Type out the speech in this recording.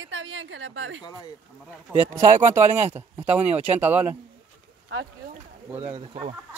Está bien que la va a ver. ¿Sabe cuánto valen estas? En Estados Unidos, $80. Voy a dar de escoba.